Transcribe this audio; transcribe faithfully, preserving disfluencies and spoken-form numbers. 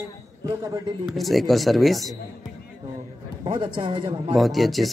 Pro kabaddi league फिर से एक और सर्विस, तो बहुत अच्छा है जब बहुत ही अच्छी।